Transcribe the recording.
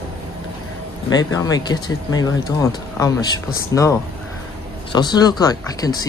Maybe I may get it, maybe I don't. I'm supposed to know. It also look like I can see.